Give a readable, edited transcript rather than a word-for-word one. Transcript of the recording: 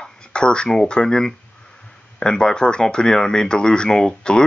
Personal opinion. And by personal opinion, I mean delusional.